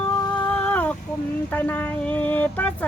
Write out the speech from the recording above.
Kum tai nai pa